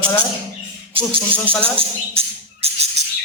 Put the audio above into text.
Colour, খুব সুন্দর colour.